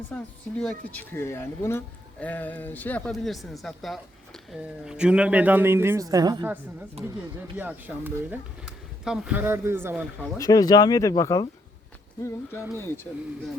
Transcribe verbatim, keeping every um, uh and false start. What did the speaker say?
İnsan silüeti çıkıyor yani. Bunu e, şey yapabilirsiniz hatta e, Cumhuriyet Meydanı'na indiğimiz- Hı hı. Bakarsınız bir gece bir akşam böyle tam karardığı zaman hava. Şöyle camiye de bir bakalım. Buyurun camiye geçelim.